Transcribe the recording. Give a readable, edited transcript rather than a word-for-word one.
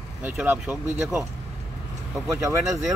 मैं चलो आप शौक भी देखो तो कुछ अवेयरनेस दे।